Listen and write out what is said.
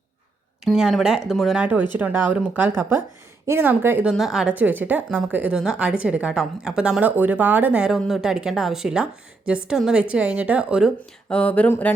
ഇനി ഞാനിവിടെ ഇത് മുഴുവനായിട്ട് ഒഴിച്ചിട്ടുണ്ട്, ആ ഒരു 3/4 കപ്പ്. ഇനി നമുക്ക് ഇതൊന്ന് അടച്ചു വെച്ചിട്ട് നമുക്ക് ഇതൊന്ന് അടിച്ചെടുക്കാം കേട്ടോ. അപ്പോൾ നമ്മൾ ഒരുപാട് നേരം ഒന്നും ഇട്ട് അടിക്കേണ്ട ആവശ്യമില്ല. ജസ്റ്റ് ഒന്ന് വെച്ച് കഴിഞ്ഞിട്ട് ഒരു വെറും